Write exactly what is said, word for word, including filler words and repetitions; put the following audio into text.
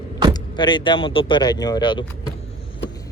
Перейдемо до переднього ряду.